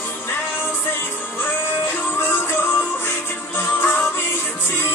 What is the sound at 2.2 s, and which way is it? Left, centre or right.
Music, left.